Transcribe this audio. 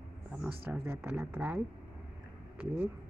Pra mostrar os detalhes atrás. Aqui.